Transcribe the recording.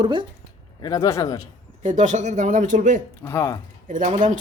পড়বে? এটা 10,000। এই 10,000 দামাদামি চলবে? হ্যাঁ। এটা দামাদামি।